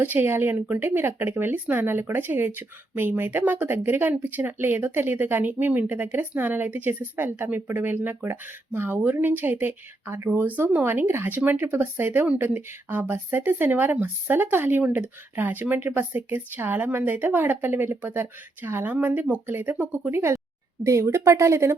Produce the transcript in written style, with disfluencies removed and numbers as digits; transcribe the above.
చేయాలి అనుకుంటే మీరు అక్కడికి వెళ్ళి స్నానాలు కూడా చేయొచ్చు. మేమైతే మాకు దగ్గరగా అనిపించిన లేదో తెలియదు కానీ మేము ఇంటి దగ్గర స్నానాలు అయితే చేసేసి వెళ్తాం ఎప్పుడు వెళ్ళినా కూడా. మా ఊరు నుంచి అయితే ఆ రోజు మార్నింగ్ రాజమండ్రి బస్సు అయితే ఉంటుంది. ఆ బస్సు అయితే శనివారం అస్సలు ఖాళీ ఉండదు. రాజమండ్రి బస్సు ఎక్కేసి చాలామంది అయితే వాడపల్లి వెళ్ళిపోతారు. చాలామంది మొక్కులైతే మొక్కుకుని వెళ్తారు. దేవుడి పటాలు ఏదైనా.